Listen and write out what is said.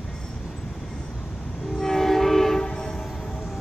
(no speech)